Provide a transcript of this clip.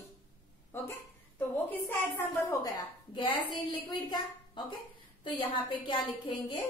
Okay, तो वो किसका एग्जाम्पल हो गया? Gas in liquid का। ओके, तो यहाँ पे क्या लिखेंगे?